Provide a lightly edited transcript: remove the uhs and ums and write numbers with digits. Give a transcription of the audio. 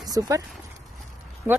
Super.